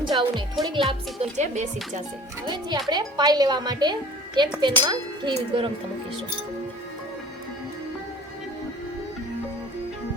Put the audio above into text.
જવું નહીં, થોડીક લાપસી તો નીચે બેસી જ જશે. હવેથી આપણે પાઈ લેવા માટે એક પેનમાં ઘી ગરમ મૂકીશું.